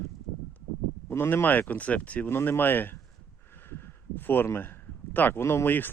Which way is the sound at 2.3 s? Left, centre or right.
Left.